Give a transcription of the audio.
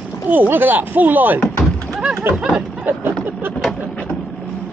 Oh, look at that, full line.